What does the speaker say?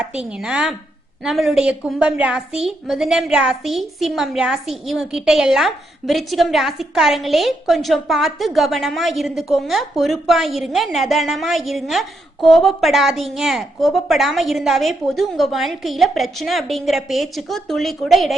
பார்த்தீங்கன்னா நம்மளுடைய கும்பம் ராசி, மிதுனம் ராசி, சிம்மம் ராசி இவங்க கிட்ட எல்லாம் விருச்சிகம் ராசிக்காரங்களே கொஞ்சம் பார்த்து கவனமா இருந்துக்கோங்க. பொறுப்பா இருங்க, நிதானமா இருங்க, கோபப்படாதீங்க. கோபப்படாம இருந்தாவே போதும், உங்க வாழ்க்கையில பிரச்சனை அப்படிங்கிற பேச்சுக்கு துளி கூட இடம்.